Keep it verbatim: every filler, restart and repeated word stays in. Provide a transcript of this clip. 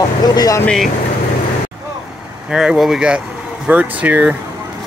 It'll be on me. All right, well, we got Verts here.